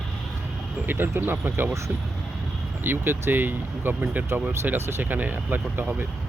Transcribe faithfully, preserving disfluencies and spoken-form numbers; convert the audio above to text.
তো এটার জন্য আপনাকে অবশ্যই ইউকের যেই গভর্নমেন্টের জব ওয়েবসাইট আছে, সেখানে অ্যাপ্লাই করতে হবে।